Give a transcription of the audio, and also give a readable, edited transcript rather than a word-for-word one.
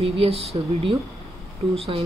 Previous video to sign.